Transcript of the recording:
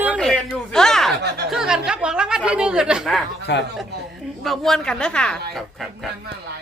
นึ่งนี่ เออ คือกันกับออกรางวัลที่หนึ่งกัน นะครับ บ่ม่วนกันเด้อค่ะ ครับครับครับ